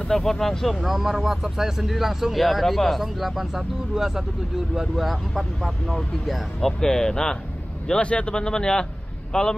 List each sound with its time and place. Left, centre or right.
0.1 s speech: centre
0.7 s speech: centre
7.9 s a man's voice: left